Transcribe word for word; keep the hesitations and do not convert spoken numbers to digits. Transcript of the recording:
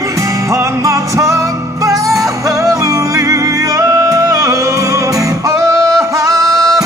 On my tongue, hallelujah. Oh,